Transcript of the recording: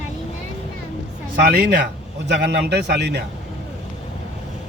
Salina, ও জায়গার নামটাই Salina.